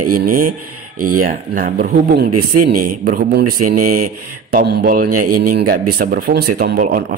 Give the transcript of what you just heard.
Ini, iya. Nah, berhubung di sini tombolnya ini nggak bisa berfungsi, tombol on off.